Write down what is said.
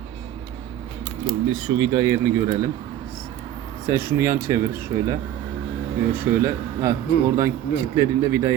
Dur, biz şu vida yerini görelim. Sen şunu yan çevir şöyle. Şöyle. Ha, oradan kilitlediğinde vida.